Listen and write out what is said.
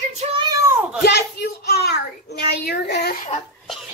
Your child! Yes, you are. Now you're gonna have.